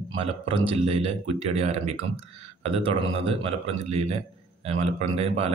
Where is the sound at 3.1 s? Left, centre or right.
Right.